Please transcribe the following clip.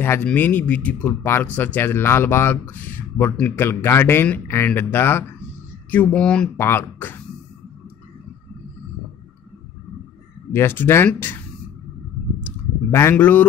Has many beautiful parks such as Lal Bagh Botanical Garden and the Cubbon Park. Dear student, Bangalore.